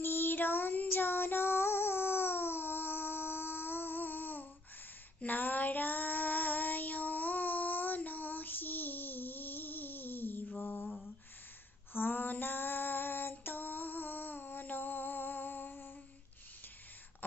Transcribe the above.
Niranjan Narayan Shiva Sanatan.